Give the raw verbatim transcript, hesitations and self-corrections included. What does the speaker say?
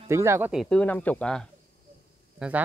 Tính ra có tỷ tư năm chục à. Giá.